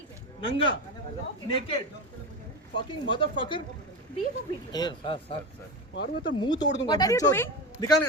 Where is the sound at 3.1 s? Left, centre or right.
Centre.